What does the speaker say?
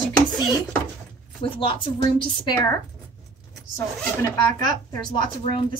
You can see, with lots of room to spare. So open it back up. There's lots of room.